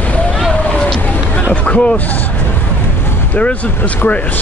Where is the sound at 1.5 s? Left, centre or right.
Left.